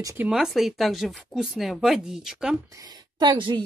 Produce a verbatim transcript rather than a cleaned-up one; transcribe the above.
Масло и также вкусная водичка. Также